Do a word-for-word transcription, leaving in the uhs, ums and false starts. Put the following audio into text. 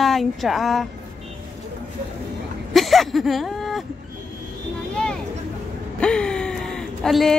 In cha a. Ale.